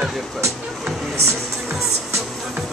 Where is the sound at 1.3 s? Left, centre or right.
Centre.